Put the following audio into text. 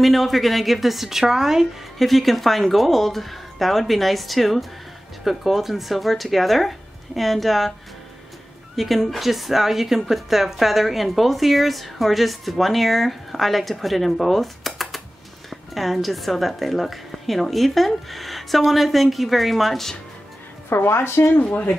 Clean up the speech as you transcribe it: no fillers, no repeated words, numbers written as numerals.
Let me know if you're going to give this a try. If you can find gold, that would be nice too, to put gold and silver together. And you can put the feather in both ears or just one ear. I like to put it in both, and just so that they look, you know, even. So I want to thank you very much for watching. What a